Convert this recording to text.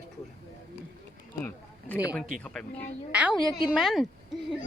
พูดแล้ว อืม นี่ ก็เพิ่งกินเข้าไปเมื่อกี้ เอ้าอย่ากินมัน